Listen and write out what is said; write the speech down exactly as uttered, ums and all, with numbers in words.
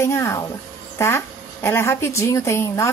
A aula, tá? Ela é rapidinho, tem nove.